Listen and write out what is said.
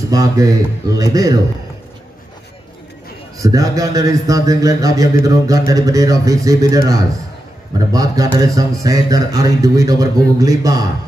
Sebagai libero. Sedangkan dari starting line up yang diturunkan dari bendera VC Deras menempatkan dari sang center Ari Dwi nomor punggung 5.